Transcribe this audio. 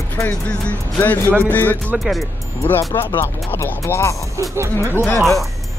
Crazy Xavier. Let me look at it. Blah, blah, blah, blah, blah, blah.